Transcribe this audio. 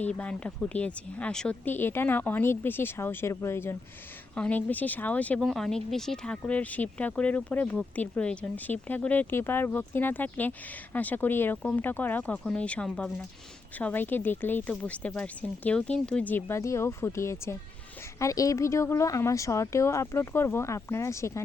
এই বানটা ফুটিয়েছে। আর সত্যি এটা না অনেক বেশি সাহসের প্রয়োজন, অনেক বেশি সাহস এবং অনেক বেশি ঠাকুরের, শিব ঠাকুরের উপরে ভক্তির প্রয়োজন। শিব ঠাকুরের কৃপা আর ভক্তি না থাকলে আশা করি এরকমটা করা কখনোই সম্ভব না। সবাইকে দেখলেই তো বুঝতে পারছেন, কেউ কিন্তু জিহ্বা দিয়েও ফুটিয়েছে। আর এই ভিডিওগুলো আমার শর্টেও আপলোড করব, আপনারা সেখানে।